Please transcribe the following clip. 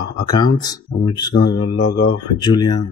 account, and we're just gonna log off Julian.